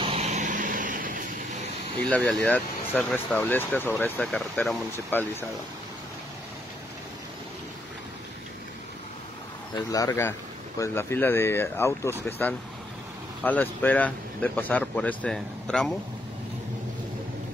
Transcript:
Y la vialidad se restablezca sobre esta carretera municipalizada. Es larga pues la fila de autos que están a la espera de pasar por este tramo.